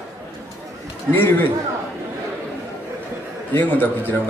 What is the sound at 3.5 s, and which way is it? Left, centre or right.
Speech, left.